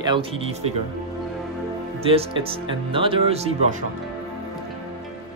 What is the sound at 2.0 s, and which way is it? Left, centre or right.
Speech, centre.